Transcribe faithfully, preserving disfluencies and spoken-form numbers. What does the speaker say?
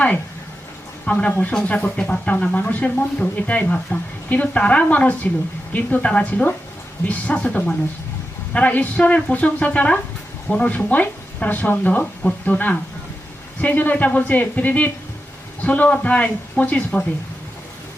আমরা প্রশংসা করতে পারতাম না, মানুষের মন তো এটাই ভাবতাম। কিন্তু তারা মানুষ ছিল, কিন্তু তারা ছিল বিশ্বাসত মানুষ। তারা ঈশ্বরের প্রশংসা ছাড়া কোনো সময় তারা সন্দেহ করতো না। সেই জন্য এটা বলছে প্রেরিত ষোলো অধ্যায় পঁচিশ পদে।